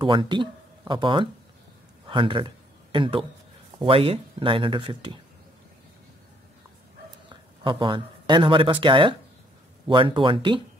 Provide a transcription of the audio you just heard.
20 upon 100 into Y है 950 upon N हमारे पास क्या आया 120।